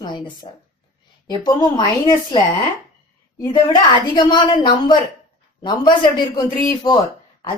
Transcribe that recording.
-7. எப்பவும் மைனஸ்ல இதை விட அதிகமான நம்பர்ஸ் எப்படி இருக்கும்? 3 4.